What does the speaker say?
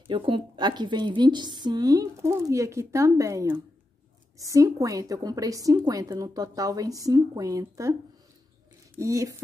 Aqui vem 25 e aqui também, ó. 50, eu comprei 50, no total vem 50. E